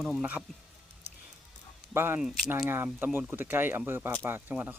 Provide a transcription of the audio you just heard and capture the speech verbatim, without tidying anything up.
นมนะครับ บ้านนางาม ตำบลกุตะไก้อำเภอป่าปาก จังหวัดนคร